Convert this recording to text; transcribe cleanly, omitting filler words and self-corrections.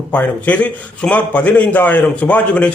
பயணம் செய்து சுமார் 15,000 சிவாஜி கணேசன்.